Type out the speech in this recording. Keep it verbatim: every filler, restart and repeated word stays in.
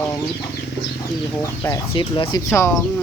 อง สี่หกแปดสิบเหลือสิบสอง.